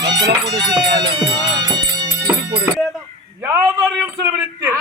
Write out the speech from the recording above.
யாவரையும் சிறைபிடித்து.